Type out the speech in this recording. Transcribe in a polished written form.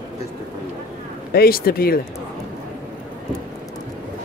East Villa.